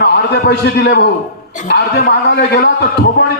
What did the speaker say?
अर्धे पैसे दिले भाऊ, अर्धे मागायला गेला तर थोबाडी.